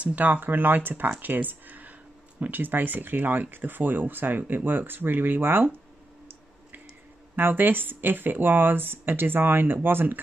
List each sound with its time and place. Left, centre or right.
0.0 s speech: right
7.3 s speech: right